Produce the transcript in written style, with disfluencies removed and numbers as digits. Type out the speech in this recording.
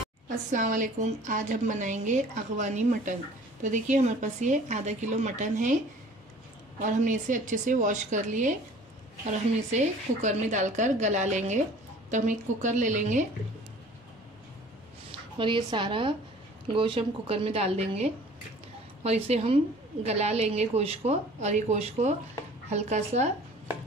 अस्सलाम वालेकुम। आज हम बनाएंगे अफगानी मटन। तो देखिए हमारे पास ये आधा किलो मटन है और हमने इसे अच्छे से वॉश कर लिए और हम इसे कुकर में डालकर गला लेंगे। तो हम एक कुकर ले लेंगे और ये सारा गोश्त हम कुकर में डाल देंगे और इसे हम गला लेंगे गोश्त को। और ये गोश्त को हल्का सा।